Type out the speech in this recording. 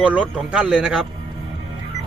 รถของท่านเลยนะครับ